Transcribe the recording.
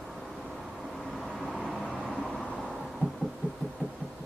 (no speech)